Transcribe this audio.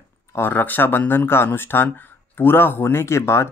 और रक्षाबंधन का अनुष्ठान पूरा होने के बाद।